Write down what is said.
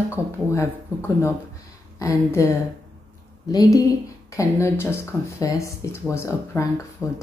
Couple have broken up and the lady cannot just confess it was a prank for.